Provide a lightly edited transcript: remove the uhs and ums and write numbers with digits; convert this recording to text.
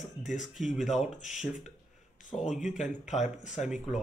This key without shift, so you can type semicolon.